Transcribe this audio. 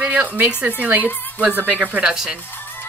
Video makes it seem like it was a bigger production.